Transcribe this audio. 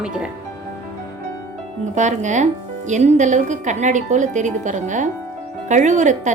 காமிக்கிறேன். இங்கே பாருங்கள், எந்த அளவுக்கு கண்ணாடி போல் தெரியுது பாருங்கள். கழுவுற.